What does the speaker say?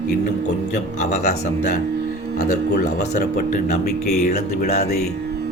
இன்னும் கொஞ்சம் அவகாசம்தான். அதற்குள் அவசரப்பட்டு நம்பிக்கையை இழந்து விடாதே.